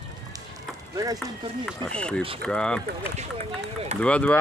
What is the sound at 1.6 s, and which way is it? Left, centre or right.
Speech, centre.